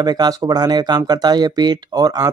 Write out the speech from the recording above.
विकास को बढ़ाने का काम करता है। यह पेट और आंत।